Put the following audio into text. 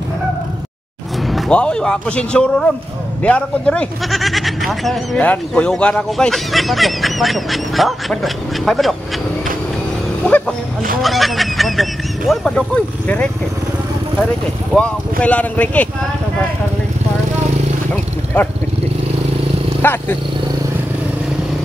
Wow, ako sinsuro ron. Di ara ko dire. Yan, kuyugan ako guys. Badok, badok. Ha? Badok. Hay badok. Uy, pa. Badok. Uy, badok oy. Direke. Hay Rike. Wow, ako kailangan ng Rike. Ato ba Starling Farm?